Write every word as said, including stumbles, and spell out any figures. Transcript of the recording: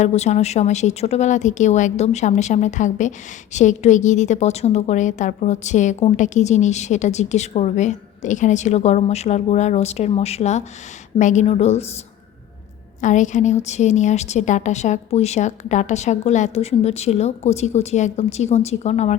গোছানোর সময় সেই ছোটোবেলা থেকে ও একদম সামনে সামনে থাকবে, সে একটু এগিয়ে দিতে পছন্দ করে। তারপর হচ্ছে কোনটা কী জিনিস সেটা জিজ্ঞেস করবে। তো এখানে ছিল গরম মশলার গুঁড়া, রোস্টের মশলা, ম্যাগি নুডলস। আর এখানে হচ্ছে নিয়ে আসছে ডাঁটা শাক, পুঁই শাক। ডাঁটা শাকগুলো এত সুন্দর ছিল, কচি কচি একদম চিকন চিকন। আমার।